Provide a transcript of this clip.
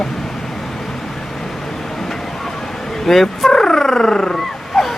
Prrrr.